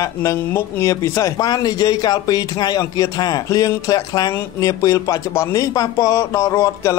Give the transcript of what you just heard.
និងមុខងារពិសេស បាននិយាយកាលពីថ្ងៃអង្គារថា ភ្លៀងធ្លាក់ខ្លាំងនាពេលបច្ចុប្បន្ននេះប៉ះពាល់ដល់រដ្ឋកា